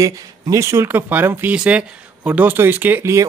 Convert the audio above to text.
निःशुल्क farm fees है। और दोस्तों इसके लिए।